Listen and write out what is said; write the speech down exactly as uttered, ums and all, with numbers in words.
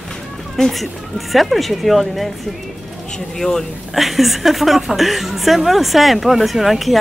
Nancy, ti servono i cetrioli, Nancy? I cetrioli? Servono, servono sempre, quando sono anche gli